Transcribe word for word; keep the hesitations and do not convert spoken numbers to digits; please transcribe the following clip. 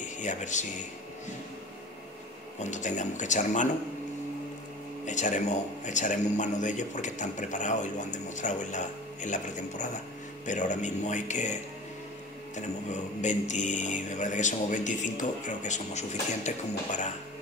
Y a ver si cuando tengamos que echar mano, echaremos, echaremos mano de ellos porque están preparados y lo han demostrado en la, en la pretemporada. Pero ahora mismo hay que, tenemos veinte, me parece que somos veinticinco, creo que somos suficientes como para,